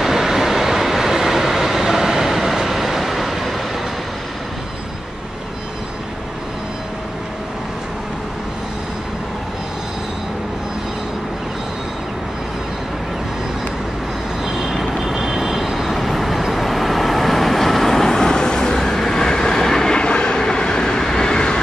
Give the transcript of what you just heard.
(no speech)